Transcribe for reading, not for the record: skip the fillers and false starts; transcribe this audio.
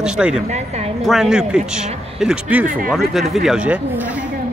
The stadium, brand new pitch. It looks beautiful. I've looked at the videos, yeah.